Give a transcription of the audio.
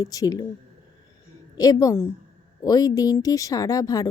ছিল এবং ওই দিনটি সারা ভারত।